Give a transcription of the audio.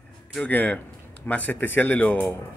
Creo que más especial de lo